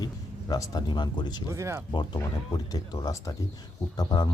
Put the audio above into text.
রাস্তা নির্মাণ করেছিলেন। বর্তমানে পরিত্যক্ত রাস্তাটি কুট্টাপাড়ার।